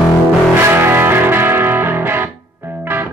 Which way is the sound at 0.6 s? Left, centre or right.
Right.